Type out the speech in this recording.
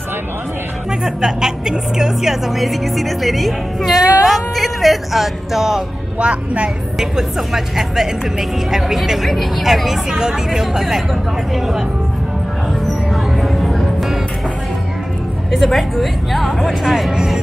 I'm on it. Oh my god, the acting skills here is amazing. You see this lady? Yeah. She walked in with a dog. What nice. They put so much effort into making everything, every single detail perfect. Is the bread good? Yeah. I want to try.